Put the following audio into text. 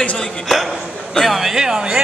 Hizo dije, llévame, llévame, llévame.